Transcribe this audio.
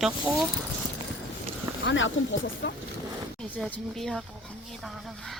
꼈고. 안에 아톰 벗었어? 이제 준비하고 갑니다.